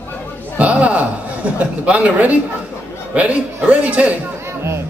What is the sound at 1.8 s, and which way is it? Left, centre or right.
A man's voice, right.